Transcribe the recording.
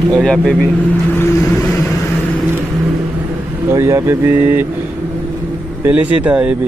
और यहाँ पे भी पहले से था ये भी।